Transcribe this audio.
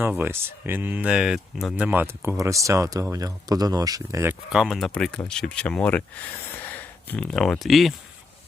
Весь. Він не, ну, нема такого розтягнутого в нього плодоношення, як в Ками, наприклад, чи в Чамори. От. І